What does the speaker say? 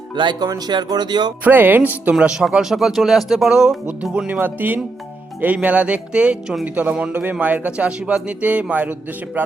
Like, comment, share করে দিও। Friends, তোমরা সকাল সকাল চলে আসতে পারো বুদ্ধ পূর্ণিমার দিন এই মেলা দেখতে, চণ্ডীতলা মণ্ডপে মায়ের কাছে আশীর্বাদ নিতে, মায়ের উদ্দেশ্যে।